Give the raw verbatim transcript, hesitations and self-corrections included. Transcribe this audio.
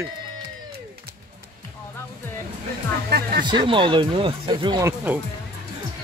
You see them all in, every one of them.